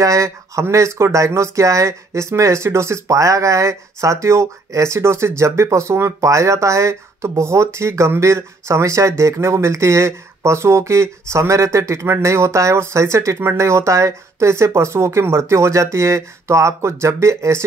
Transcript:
है, हमने इसको डायग्नोज किया है, इसमें एसिडोसिस पाया गया है। साथियों, एसिडोसिस जब भी पशुओं में पाया जाता है तो बहुत ही गंभीर समस्याएं देखने को मिलती है। पशुओं की समय रहते ट्रीटमेंट नहीं होता है और सही से ट्रीटमेंट नहीं होता है तो ऐसे पशुओं की मृत्यु हो जाती है। तो आपको जब भी